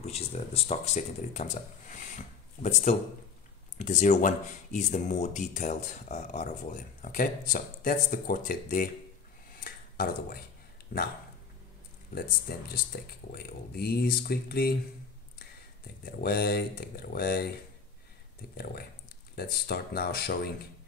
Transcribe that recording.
Which is the stock setting that it comes up. But still, the 01 is the more detailed out of all them. Okay, so that's the Quartet there out of the way. Now, let's then just take away all these quickly. Take that away, take that away, take that away. Let's start now showing.